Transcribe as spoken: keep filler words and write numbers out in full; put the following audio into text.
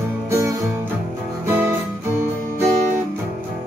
(no speech)